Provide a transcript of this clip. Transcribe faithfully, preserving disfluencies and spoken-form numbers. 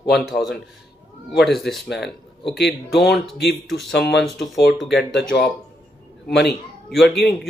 one thousand. What is this, man? Okay, don't give to someone to for to get the job money. You are giving.